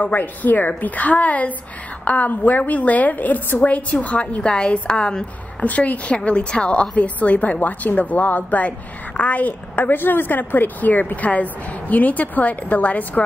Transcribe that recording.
Right here, because where we live, it's way too hot, you guys. I'm sure you can't really tell, obviously, by watching the vlog, but I originally was gonna put it here because you need to put the LettUs Grow